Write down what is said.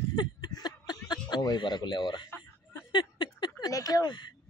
Ó vai para ko'alia agora. Lekeu.